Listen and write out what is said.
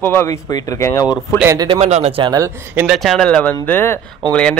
சூப்பராக வீஸ் போயிட்டு இருக்கேங்க. ஒரு ஃபுல் என்டர்டைன்மெண்டான சேனல். இந்த சேனலில் வந்து உங்களுக்கு.